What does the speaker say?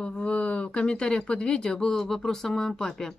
В комментариях под видео был вопрос о моем папе.